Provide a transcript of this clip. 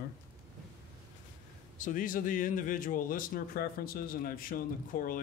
So these are the individual listener preferences, and I've shown the correlation.